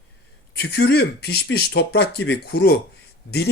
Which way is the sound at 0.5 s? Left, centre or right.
Left.